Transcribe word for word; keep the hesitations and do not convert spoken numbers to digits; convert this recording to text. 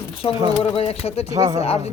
সংগ্রহ করে ভাই একসাথে, ঠিক আছে? আর যদি